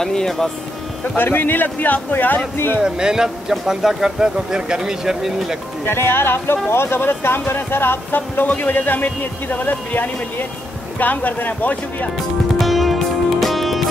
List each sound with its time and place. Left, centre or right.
0.0 s speech: centre
1.1 s a man's voice: left
2.8 s speech: centre
5.9 s a man's voice: left
12.5 s music: centre